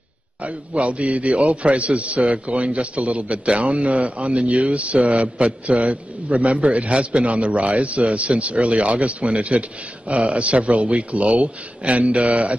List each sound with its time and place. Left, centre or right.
0.4 s a man's voice: right